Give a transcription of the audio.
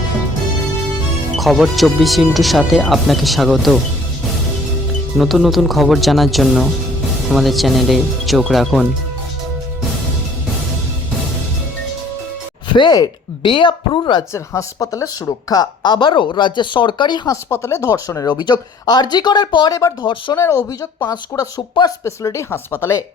খবর 24 ইন্টুর সাথে আপনাকে স্বাগত। নতুন নতুন খবর জানার জন্য আমাদের চ্যানেলে চোখ রাখুন। ফের বেআপ্রুর রাজ্যের হাসপাতালের সুরক্ষা। আবারও রাজ্যের সরকারি হাসপাতালে ধর্ষণের অভিযোগ। আরজি করার পর এবার ধর্ষণের অভিযোগ পাঁশকুড়া সুপার স্পেশালিটি হাসপাতালে।